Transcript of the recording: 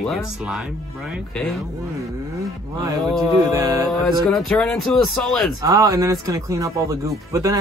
It's slime, right? Okay. No? Why would you do that? It's gonna turn into a solid. Oh, and then it's gonna clean up all the goop. But then